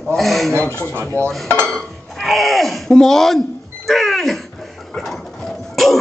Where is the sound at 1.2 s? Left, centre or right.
Right.